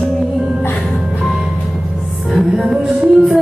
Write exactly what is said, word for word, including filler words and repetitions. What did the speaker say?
Stara woźnica.